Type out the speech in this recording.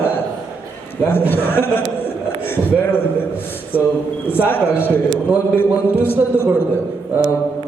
ಬೇಡವಂತೆ. So ಸಾಕು ಅಷ್ಟೇ. ಒಂದು ಒಂದು ಟ್ವಿಸ್ಟ್ ಅಂತೂ ಕೊಡುತ್ತೆ.